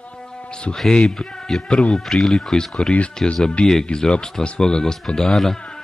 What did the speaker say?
Suhejb je prvu priliku iskoristio za bijeg iz ropstva svoga gospodara.